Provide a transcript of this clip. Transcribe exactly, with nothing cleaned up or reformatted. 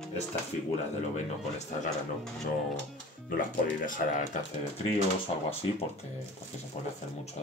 Estas figuras de Lobezno con estas garras no, no, no las podéis dejar al alcance de críos o algo así, porque, porque se pueden hacer mucho.